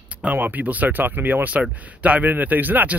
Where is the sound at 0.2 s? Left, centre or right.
Right.